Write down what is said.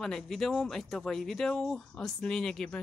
Van egy videóm, egy tavalyi videó, az lényegében.